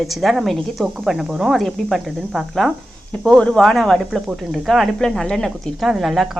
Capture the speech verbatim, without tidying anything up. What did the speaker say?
வச்சு தான் நம்ம இன்றைக்கி தொக்கு பண்ண போகிறோம். அது எப்படி பண்ணுறதுன்னு பார்க்கலாம். இப்போது ஒரு வானாவை அடுப்பில் போட்டுருக்கேன். அடுப்பில் நல்லெண்ணெய் குத்திருக்கேன். அது நல்லா.